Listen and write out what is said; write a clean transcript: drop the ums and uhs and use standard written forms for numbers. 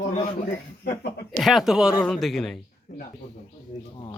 এত বড় রসুন দেখি নাই।